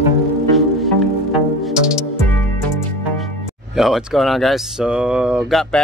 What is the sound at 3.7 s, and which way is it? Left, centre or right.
Speech, centre.